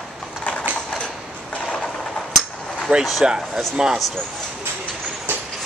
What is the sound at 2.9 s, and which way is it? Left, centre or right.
Speech, right.